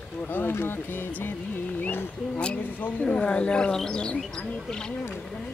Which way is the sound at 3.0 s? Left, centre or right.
Left.